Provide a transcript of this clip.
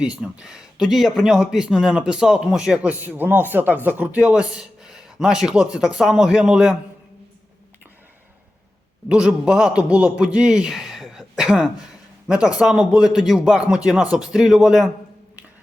Пісню. Тоді я про нього пісню не написав, тому що якось воно все так закрутилось. Наші хлопці так само гинули. Дуже багато було подій. Ми так само були тоді в Бахмуті, нас обстрілювали.